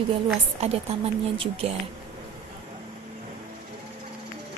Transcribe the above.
Juga luas, ada tamannya juga.